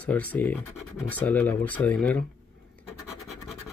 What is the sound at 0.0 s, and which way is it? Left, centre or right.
Speech, centre.